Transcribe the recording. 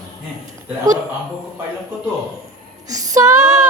হ্যাঁ, তাহলে আমরা বাম পক্ষ পাইলাম কত? 6।